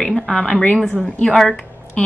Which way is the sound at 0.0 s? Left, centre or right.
Centre.